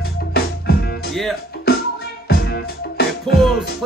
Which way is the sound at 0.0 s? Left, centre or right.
Left.